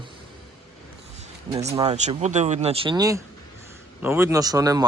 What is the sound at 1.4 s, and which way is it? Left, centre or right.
A man's voice, centre.